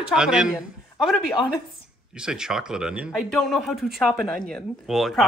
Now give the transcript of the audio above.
Chop an onion. I'm going to be honest. You say chocolate onion? I don't know how to chop an onion. Well,